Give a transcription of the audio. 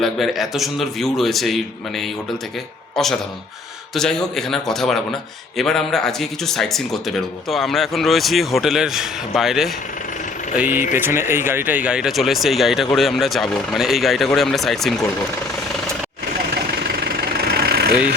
লাগবে। আর এত সুন্দর ভিউ রয়েছে এই হোটেল থেকে, অসাধারণ। তো যাই হোক, এখানে আর কথা বাড়াবো না। এবার আমরা আজকে কিছু সাইট সিন করতে বেরোবো। তো আমরা এখন রয়েছি হোটেলের বাইরে। এই পেছনে এই গাড়িটা চলে এসেছে, এই গাড়িটা করে আমরা যাব, মানে এই গাড়িটা করে আমরা সাইট সিন করবো। এই।